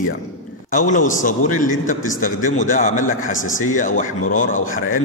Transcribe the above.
أو لو الصابون اللي انت بتستخدمه ده عمل لك حساسية أو احمرار أو حرقان.